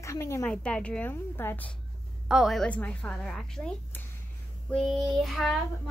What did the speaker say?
Coming in my bedroom, but oh, it was my father actually. We have